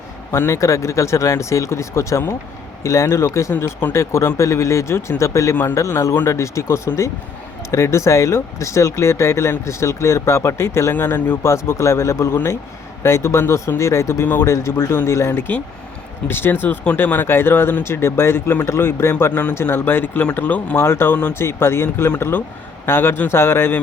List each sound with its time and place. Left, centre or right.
0.3 s speech: left
3.6 s speech: left
10.9 s speech: left
15.3 s speech: left
17.8 s speech: left
19.3 s speech: left